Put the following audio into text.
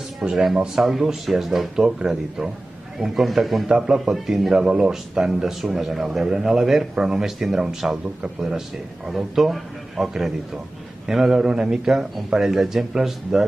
Posarem el saldo si és deutor o creditor. Un compte comptable pot tindre valors tant de sumes en el deure en l'haver, però només tindrà un saldo que podrà ser o deutor o creditor. Anem a veure una mica un parell d'exemples de